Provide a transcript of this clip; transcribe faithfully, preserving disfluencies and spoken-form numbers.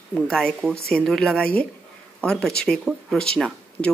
गाय को सिंदूर लगाइए और बछड़े को रुचना जो।